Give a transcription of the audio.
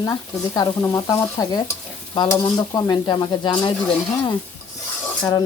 না। যদি কারো কোনো মতামত থাকে ভালো মন্দ কমেন্টে আমাকে জানাই দিবেন, হ্যাঁ, কারণ।